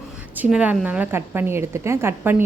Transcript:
சின்னதாக இருந்தனால கட் பண்ணி எடுத்துட்டேன். கட் பண்ணி.